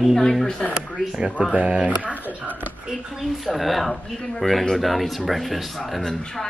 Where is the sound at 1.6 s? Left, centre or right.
Right.